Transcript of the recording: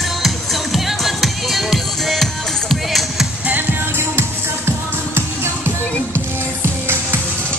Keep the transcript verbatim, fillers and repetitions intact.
Don't dance with me, you knew that I was free. And now you won't stop calling me, I'm gonna dance.